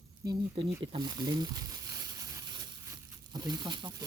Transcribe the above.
นี่ ตัวนี้เป็นตาหมานเด้นี่ เอาตัวนี้ก่อน สองตัว